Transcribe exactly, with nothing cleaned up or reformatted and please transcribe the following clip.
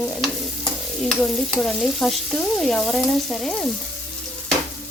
ఇదిగోండి చూడండి, ఫస్ట్ ఎవరైనా సరే.